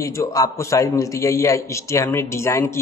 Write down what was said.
जो आपको साइज मिलती है, ये स्टे हमने डिज़ाइन की।